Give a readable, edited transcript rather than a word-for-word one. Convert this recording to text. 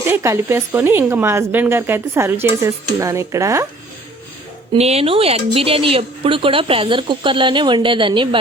కలిపేసుకొని ఇంకా మా హస్బెండ్ గారికి అయితే సర్వ్ చేసేస్తున్నాను. ఇక్కడ నేను ఎగ్ బిర్యానీ ఎప్పుడు కూడా ప్రెషర్ కుక్కర్లోనే వండేదాన్ని.